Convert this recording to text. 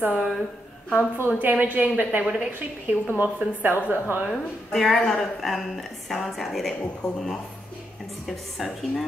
So harmful and damaging, but they would have actually peeled them off themselves at home. There are a lot of salons out there that will pull them off instead of soaking them.